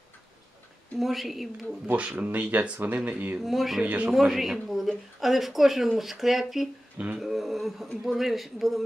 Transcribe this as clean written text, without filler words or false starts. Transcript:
Може, і були. Бо ж не їдять свинини і Може, є ж обмеження. може і були. Але в кожному склепі Мгм. були.